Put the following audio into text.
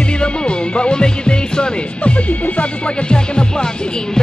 Give you the moon, but we'll make your day sunny. Stuff it deep inside just like a jack in the box. You're eating.